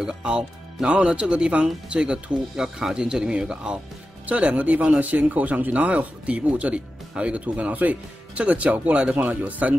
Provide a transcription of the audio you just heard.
有个凹，然后呢，这个地方这个凸要卡进这里面有一个凹，这两个地方呢先扣上去，然后还有底部这里还有一个凸跟凹，所以这个绞过来的话呢，有三。